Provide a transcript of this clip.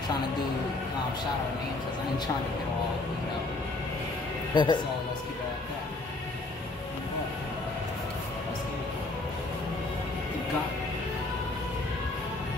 Trying to do shout out names because I ain't trying to get all beat up. So let's keep it like that. Let's get it. Got.